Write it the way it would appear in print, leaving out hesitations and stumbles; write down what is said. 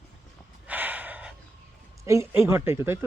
এই ঘরটাই তো, তাই তো?